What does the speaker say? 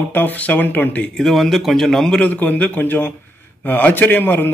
Out of 720. இது வந்து கொஞ்சம் நம்புறதுக்கு வந்து கொஞ்சம் ஆச்சரியமாக.